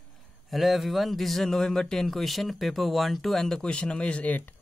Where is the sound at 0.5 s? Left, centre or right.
Centre.